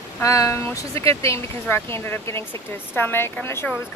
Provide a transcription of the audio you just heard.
Which is a good thing because Rocky ended up getting sick to his stomach. I'm not sure what was